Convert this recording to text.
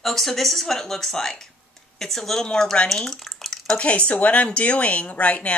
Oh, so this is what it looks like. It's a little more runny. Okay, so what I'm doing right now